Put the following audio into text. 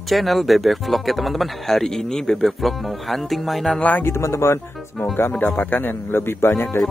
Channel Bebek Vlog ya teman-teman. Hari ini Bebek Vlog mau hunting mainan lagi teman-teman. Semoga mendapatkan yang lebih banyak dari.